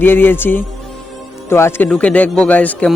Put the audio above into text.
দিয়ে দিয়েছি। তো আজকে ঢুকে দেখবো গাইস কেমন।